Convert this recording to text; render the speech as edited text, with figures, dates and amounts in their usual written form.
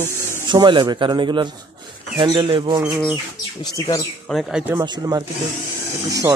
সময় লাগবে, কারণ এগুলোর হ্যান্ডেল এবং স্টিকার অনেক আইটেম আসলে মার্কেটে একটু শর্ট।